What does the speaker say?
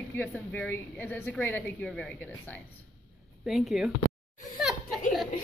You have some very, as a grade, I think you are very good at science. Thank you.